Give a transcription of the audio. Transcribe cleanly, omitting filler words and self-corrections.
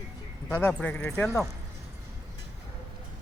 పద, ఇప్పుడు ఇక్కడ ఎటు వెళ్దాం?